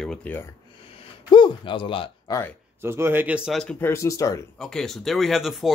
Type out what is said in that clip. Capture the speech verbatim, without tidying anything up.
What they are. Whew, that was a lot. All right, so let's go ahead and get size comparison started. Okay, so there we have the four.